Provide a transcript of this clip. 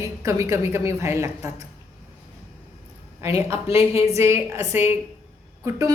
कमी कमी कमी व्हायला लागतात. आणि आपले हे जे असे कुटुंब.